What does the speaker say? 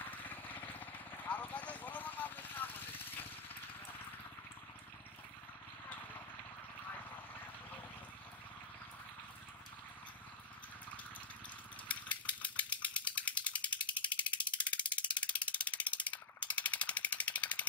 আরো কাজে।